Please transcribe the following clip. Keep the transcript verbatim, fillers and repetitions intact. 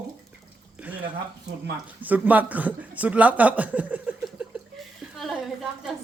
นี่แหละครับ สูตรหมัก สุดมักสุดลับครับ อร่อยไหมจ๊ะจะ